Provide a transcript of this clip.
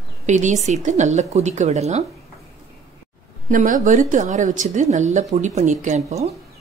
இப்போ இதையும் சேர்த்து நல்லா கொதிக்க விடலாம். நம்ம வறுத்து ஆற வச்சது நல்லா பொடி பண்ணியிருக்கேன். இப்போ.